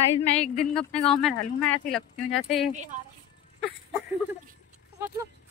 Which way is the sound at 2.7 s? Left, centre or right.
Centre.